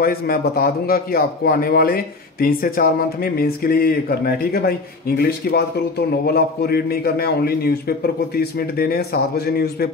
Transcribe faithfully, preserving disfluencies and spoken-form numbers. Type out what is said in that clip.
Wise मैं बता दूंगा कि आपको आने वाले तीन से चार मंथ में मेंस के लिए ये करना है, ठीक है भाई। इंग्लिश की बात करूँ तो नोवेल आपको रीड नहीं करना है, ओनली न्यूज़पेपर को तीस मिनट देने हैं, सात बजे न्यूज़पेपर।